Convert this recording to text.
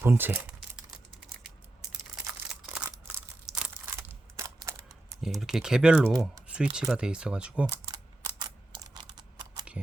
본체. 예, 이렇게 개별로 스위치가 돼 있어 가지고 이렇게.